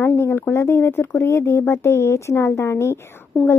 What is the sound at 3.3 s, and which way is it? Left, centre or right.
Speech, centre.